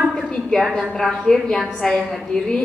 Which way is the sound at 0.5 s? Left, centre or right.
Centre.